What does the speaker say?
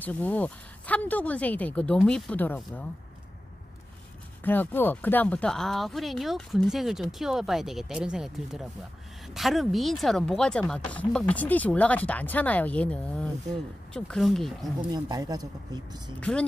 가지고 삼두군생이 되니까 너무 이쁘더라고요. 그래갖고 그 다음부터 아, 후레뉴 군생을 좀 키워봐야 되겠다 이런 생각이 들더라고요. 다른 미인처럼 모가지가 막 미친 듯이 올라가지도 않잖아요, 얘는. 좀 그런 게 있고. 보면 맑아져갖고 이쁘지.